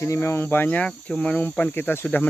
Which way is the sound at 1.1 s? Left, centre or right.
Left.